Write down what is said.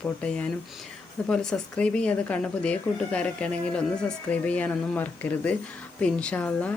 Support ചെയ്യാനും അതുപോലെ subscribe ചെയ്യാതെ കാണുന്ന പുതിയ കൂട്ടുകാരൊക്കെ ആണെങ്കിൽ ഒന്ന് സബ്സ്ക്രൈബ് ചെയ്യാനൊന്നും മറക്കരുത്. അപ്പോൾ ഇൻഷാ അല്ലാ.